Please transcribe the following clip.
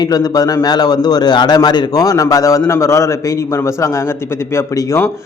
வந்து பார்த்தீங்கன்னா மேலே வந்து ஒரு அடை மாதிரி இருக்கும். நம்ம அதை வந்து நம்ம ரோலரில் பெயிண்டிங் பண்ணும்போது அங்கங்கே திப்பி திப்பியாக பிடிக்கும்.